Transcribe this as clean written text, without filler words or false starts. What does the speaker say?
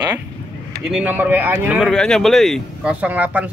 Hah? Ini nomor WA-nya. Nomor WA-nya boleh. 08.